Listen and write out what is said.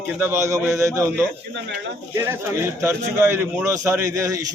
కింద భాగం ఏదైతే ఉందో ఇది తరచుగా ఇది మూడోసారి ఇదే ఇష్యూ.